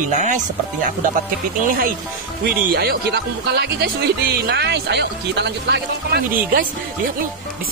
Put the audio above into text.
Nice, sepertinya aku dapat kepiting nih, hai. Widih, ayo kita kumpulkan lagi guys. Widih, nice. Ayo kita lanjut lagi teman-teman. Widih guys, lihat nih. Di